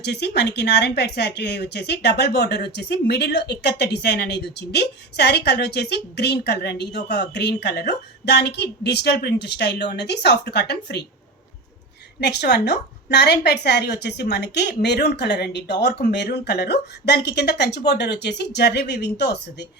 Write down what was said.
వచ్చేసి మనకి నారాయణపేట శారీ వచ్చేసి డబల్ బార్డర్ వచ్చేసి మిడిల్లో ఎక్కత్త డిజైన్ అనేది వచ్చింది. శారీ కలర్ వచ్చేసి గ్రీన్ కలర్ అండి. ఇది ఒక గ్రీన్ కలర్, దానికి డిజిటల్ ప్రింట్ స్టైల్లో ఉన్నది, soft cotton free. Next one Narayanpet sari వచ్చేసి మనకి మెరూన్ కలర్ అండి, dark maroon colour. దానికి కింద కంచి బార్డర్ వచ్చేసి జర్రీ వీవింగ్ తో వస్తుంది.